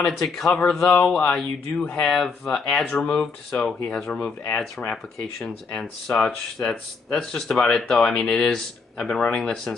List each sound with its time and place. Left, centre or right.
0.0 s speech: centre
2.9 s speech: centre